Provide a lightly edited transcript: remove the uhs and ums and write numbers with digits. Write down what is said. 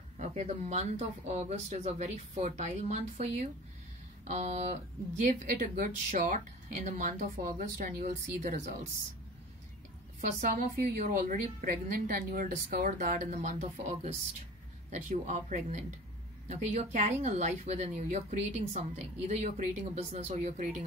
Okay, the month of August is a very fertile month for you. Give it a good shot in the month of August and you will see the results. For some of you, you're already pregnant and you will discover that in the month of August that you are pregnant. Okay, you're carrying a life within you. You're creating something. Either you're creating a business or you're creating